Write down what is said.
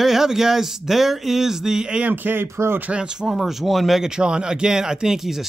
There you have it, guys. There is the AMKPro Transformers 1 Megatron. Again, I think he's a